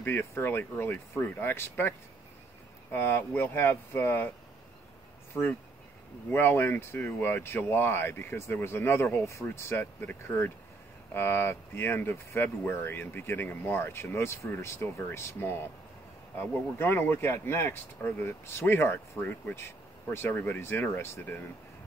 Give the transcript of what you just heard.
Be a fairly early fruit. I expect we'll have fruit well into July, because there was another whole fruit set that occurred the end of February and beginning of March, and those fruit are still very small. What we're going to look at next are the sweetheart fruit, which of course everybody's interested in.